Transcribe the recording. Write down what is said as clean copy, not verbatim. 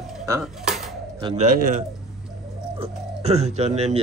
Đó, thằng đế cho anh em.